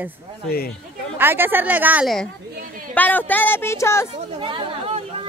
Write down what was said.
Sí. Hay que ser legales. Para ustedes, bichos.